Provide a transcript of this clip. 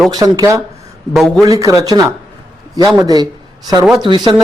लोकसंख्या, भौगोलिक रचना यामध्ये सर्वात विसंगत.